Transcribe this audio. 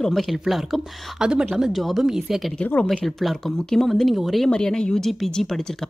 ரொம்ப ஹெல்ப்ஃபுல்லாக இருக்கும். அது மட்டும் இல்லாமல் ஜாபும் ஈஸியாக கிடைக்கிறதுக்கு ரொம்ப ஹெல்ப்ஃபுல்லாக இருக்கும். முக்கியமாக வந்து நீங்கள் ஒரே மாதிரியான யூஜி பிஜி படிச்சிருக்க.